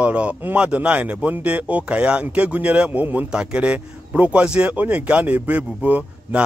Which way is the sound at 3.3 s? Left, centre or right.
Centre.